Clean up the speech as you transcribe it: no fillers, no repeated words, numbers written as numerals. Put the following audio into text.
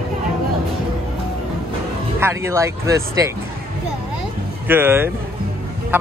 How do you like the steak? Good. Good. How